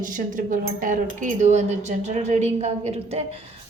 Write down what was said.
111 ಟ್ಯಾರೋಟ್ಗೆ ಇದು ಒಂದು general reading ಆಗಿರುತ್ತೆ.